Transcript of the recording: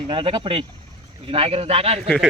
घालता कपडे तुझी नाही गरज जागा.